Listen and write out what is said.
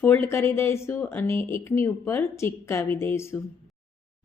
Fold કરી દઈશું અને એકની ઉપર ચીપકાવી દઈશું.